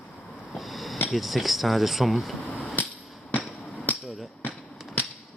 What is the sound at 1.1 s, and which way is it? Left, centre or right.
Speech, centre.